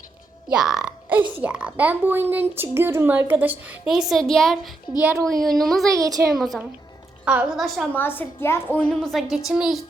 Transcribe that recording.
Ya öf ya, ben bu oyundan çıkıyorum arkadaş. Neyse, diğer oyunumuza geçelim o zaman. Arkadaşlar, maalesef diğer oyunumuza geçemeyiz.